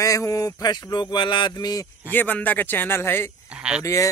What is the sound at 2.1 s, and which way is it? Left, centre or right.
Speech, left.